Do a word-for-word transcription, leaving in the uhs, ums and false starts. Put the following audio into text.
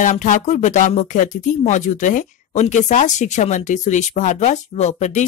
राम ठाकुर बतौर मुख्य अतिथि मौजूद रहे। उनके साथ शिक्षा मंत्री सुरेश भारद्वाज व प्रदेश।